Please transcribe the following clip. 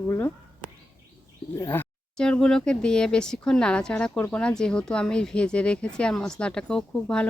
এঁচোড়গুলোকে দিয়ে বেশিক্ষণ নাড়াচাড়া করবো না, যেহেতু আমি ভেজে রেখেছি আর মশলাটাকেও খুব ভালো।